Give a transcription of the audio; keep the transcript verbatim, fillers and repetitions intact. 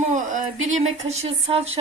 Bir yemek kaşığı salça.